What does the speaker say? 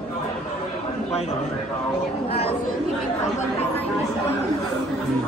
Quay rồi. Xuống thì mình phải cầm hai tay. Ừ.